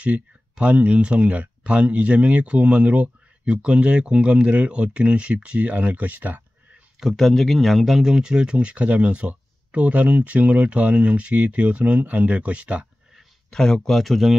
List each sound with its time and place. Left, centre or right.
0.0 s speech: right
7.2 s speech: centre
8.1 s speech: centre
13.5 s speech: centre